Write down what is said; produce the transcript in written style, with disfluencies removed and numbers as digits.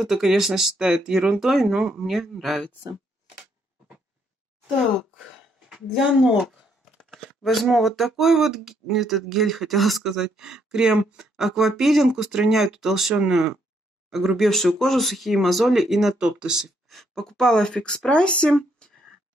Кто-то, конечно, считает ерундой, но мне нравится. Так, для ног возьму вот такой вот, этот гель, хотела сказать, крем аквапилинг, устраняет утолщенную, огрубевшую кожу, сухие мозоли и натоптыши. Покупала в фикс-прайсе.